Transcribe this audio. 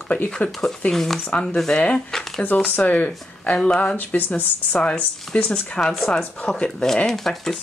But you could put things under there. There's also a large business card size pocket there. In fact, this